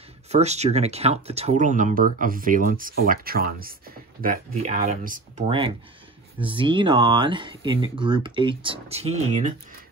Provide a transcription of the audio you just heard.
First, you're going to count the total number of valence electrons that the atoms bring. Xenon in group 18